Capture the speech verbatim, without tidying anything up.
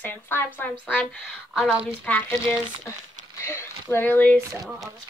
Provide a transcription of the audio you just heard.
Saying slime, slime, slime on all these packages. Literally, so I'll just